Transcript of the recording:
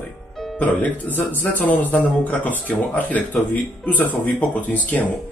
Projekt zlecono znanemu krakowskiemu architektowi Józefowi Pokłotyńskiemu.